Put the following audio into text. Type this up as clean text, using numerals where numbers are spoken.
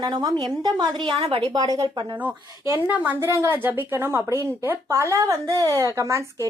பண்ணணும், எந்த மாதிரியான வழிபாடுகள் பண்ணணும், என்ன மந்திரங்களை ஜபிக்கணும் அப்படின்ட்டு பல வந்து கமெண்ட்ஸ்.